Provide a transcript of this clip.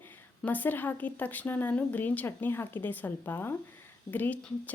ಮೊಸರು ಹಾಕಿದ ತಕ್ಷಣ ನಾನು ಗ್ರೀನ್ ಚಟ್ನಿ ಹಾಕಿದೆ ಸ್ವಲ್ಪ. ಗ್ರೀನ್.